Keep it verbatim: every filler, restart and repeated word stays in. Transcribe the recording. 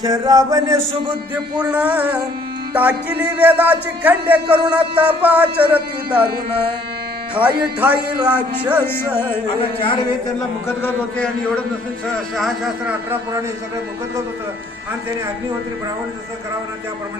रावणे सुबुद्धी पूर्ण टाकिली वेदाची खंडे करुण तपाचरती दारुण ठाई ठाई राक्षस. आता चार वेद त्यांना मुखोद्गत होते आणि एवढंच नसून स- सहा शास्त्र, अठरा पुराणे हे सगळं मुखोद्गत होतं आणि त्याने अग्निहोत्री ब्राह्मण जसं करावं ना त्याप्रमाणे.